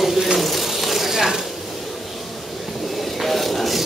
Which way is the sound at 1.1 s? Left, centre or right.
Centre.